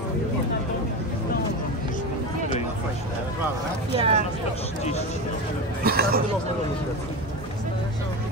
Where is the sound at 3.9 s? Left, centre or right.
Centre.